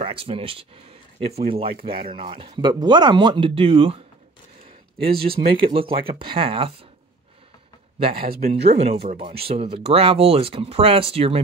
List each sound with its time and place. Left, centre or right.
0.0 s speech: right
1.7 s speech: right
2.2 s speech: right
5.3 s speech: right
8.3 s speech: right
8.7 s speech: right